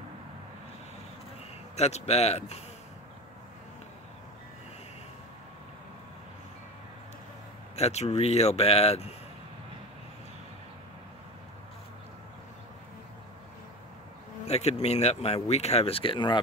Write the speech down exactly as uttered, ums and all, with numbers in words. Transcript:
That's bad. That's real bad. That could mean that my weak hive is getting robbed.